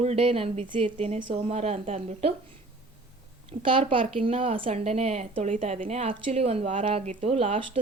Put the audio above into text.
Full day ನಾನು busy ಇರ್ತೀನಿ ಸೋಮವಾರ ಅಂತ ಅಂದ್ಬಿಟ್ಟು ಕಾರ್ ಪಾರ್ಕಿಂಗ್ನ ಸಂಡೇನೇ ತೊಳಿತಾ ಇದ್ದೀನಿ. ಆ್ಯಕ್ಚುಲಿ ಒಂದು ವಾರ ಆಗಿತ್ತು ಲಾಸ್ಟ್.